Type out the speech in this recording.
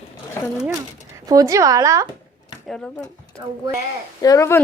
저는요. 보지 마라. 여러분. 왜? 여러분.